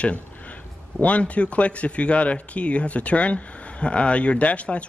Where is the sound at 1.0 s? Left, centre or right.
Left.